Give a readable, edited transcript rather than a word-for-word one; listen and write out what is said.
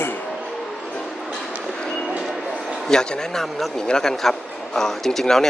อยากจะแนะนำแล้วอย่างนี้แล้วกันครับจริง ๆ แล้วเนี่ย